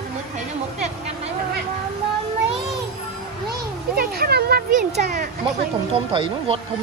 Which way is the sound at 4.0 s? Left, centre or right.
Right.